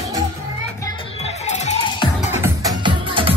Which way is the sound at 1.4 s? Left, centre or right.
Left.